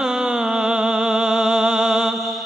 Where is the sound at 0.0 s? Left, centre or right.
Centre.